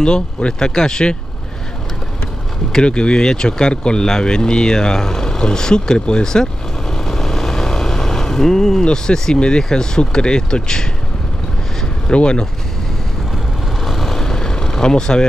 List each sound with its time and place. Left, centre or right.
0.0 s speech: left
2.8 s speech: left
12.1 s speech: left
13.8 s vehicle: centre